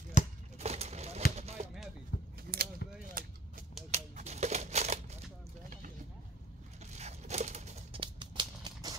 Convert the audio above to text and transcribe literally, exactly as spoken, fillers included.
Yeah. If I, if I got the bite, I'm happy. You know what I'm saying? Like, that's how you do it. Next time, bro, I get a hat.